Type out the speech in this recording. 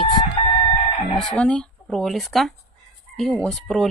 Ось вони, проліска. І ось проліска.